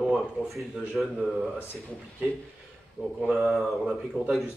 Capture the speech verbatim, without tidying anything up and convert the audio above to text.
Un profil de jeune assez compliqué. Donc on a, on a pris contact juste.